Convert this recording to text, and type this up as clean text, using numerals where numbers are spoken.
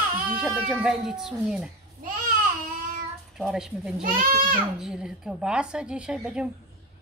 Dzisiaj będziemy wędzić słoninę. Wczorajśmy wędzili kiełbasę, dzisiaj będziemy.